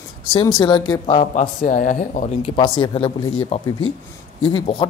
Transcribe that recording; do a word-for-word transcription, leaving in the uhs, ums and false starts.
Same seller के पा, पास से आया है और इनके पास ही अवेलेबल है ये पपी भी। ये भी बहुत।